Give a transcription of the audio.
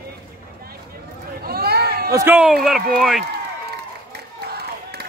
Let's go, that a boy.